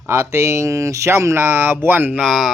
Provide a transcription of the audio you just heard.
Ating 9 na buwan na.